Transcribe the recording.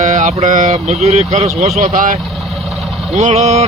આપણે મજૂરી ખર્ચ ઓછો થાય. કુવાડો.